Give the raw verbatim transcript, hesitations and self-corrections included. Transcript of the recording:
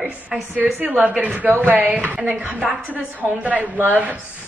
I seriously love getting to go away and then come back to this home that I love.